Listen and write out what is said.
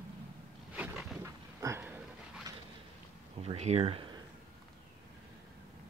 Over here.